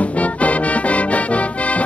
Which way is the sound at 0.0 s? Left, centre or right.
Left.